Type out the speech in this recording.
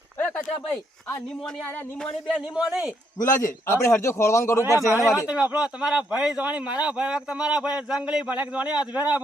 એ કચરા ભાઈ, આ નિમોની આર્યા, નિમોની બે નિમોની. ગુલાજી, આપણે હરજો ખોલવાનું કરવું પડશે એના માટે. તમારા ભાઈ જોણી, મારા ભાઈ, તમારા ભાઈ જંગલી ભલે જોણી અધવેરા.